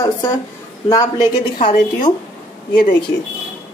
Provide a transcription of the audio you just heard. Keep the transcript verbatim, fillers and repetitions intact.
सा नाप लेके दिखा देती हूँ। ये देखिए।